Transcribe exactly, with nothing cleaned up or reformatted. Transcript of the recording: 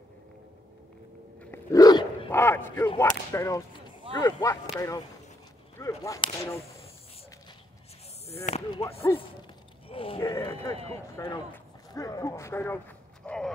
Watch, good watch, Thanos. Good watch, Thanos. Good watch, Thanos. Yeah, good watch. Coop. Yeah, good coop, Thanos. Good coop, Thanos.